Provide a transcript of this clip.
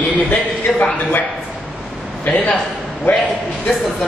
لأن بداية ال curve عند الواحد، فهنا واحد ال distance.